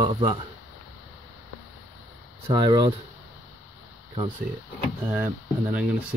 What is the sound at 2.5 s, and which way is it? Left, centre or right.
Speech, centre.